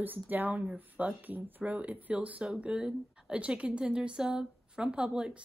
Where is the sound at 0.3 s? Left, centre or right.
Right.